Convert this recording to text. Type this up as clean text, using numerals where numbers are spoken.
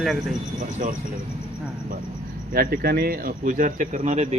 एकदा येते. वर्षा वर्षाला एकदा. हां. बरं, या ठिकाणी पूजा अर्चा करणारे.